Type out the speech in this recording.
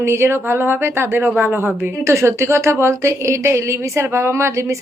নিজেরও ভালো হবে, তাদেরও ভালো হবে। কিন্তু সত্যি কথা বলতে এইটাই, লিমিসার বাবা মা লিমিসার।